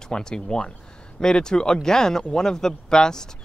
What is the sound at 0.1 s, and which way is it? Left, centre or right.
Speech, centre.